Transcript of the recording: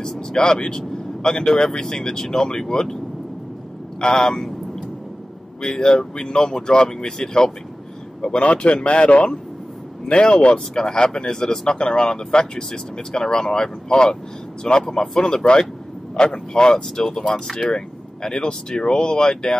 System's garbage. I can do everything that you normally would with normal driving with it helping. But when I turn MAD on, now what's going to happen is that it's not going to run on the factory system, it's going to run on OpenPilot. So when I put my foot on the brake, OpenPilot's still the one steering, and it'll steer all the way down.